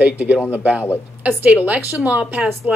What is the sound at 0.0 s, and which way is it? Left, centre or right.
A woman's voice, right.